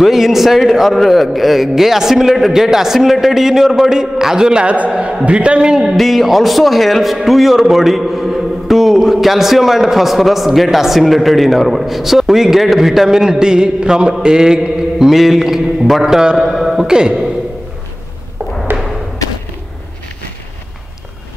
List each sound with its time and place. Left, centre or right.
0.0 s a man's voice: centre
5.9 s a man's voice: centre